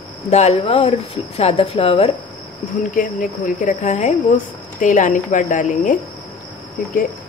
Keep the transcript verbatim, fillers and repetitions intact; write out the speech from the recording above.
दालवा और सादा फ्लावर भून के हमने घोल के रखा है, वो तेल आने के बाद डालेंगे, क्योंकि।